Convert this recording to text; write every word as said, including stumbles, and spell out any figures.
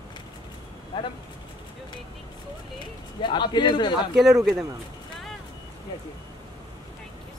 Madam. You're waiting so late. आपके लिए आपके लिए रुके थे ma'am. Yes yes. Thank you.